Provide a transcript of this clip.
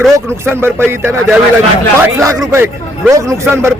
रोख नुकसान भरपाई त्यांना द्यावी लागेल. 5 लाख रुपये रोख नुकसान भरपाई.